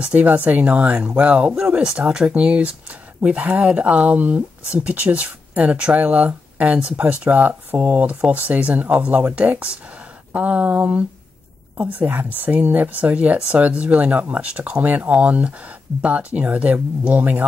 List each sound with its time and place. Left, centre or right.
0.0 s speech: right